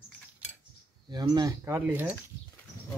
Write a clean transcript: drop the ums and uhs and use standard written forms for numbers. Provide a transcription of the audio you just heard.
ये हमने काट ली है।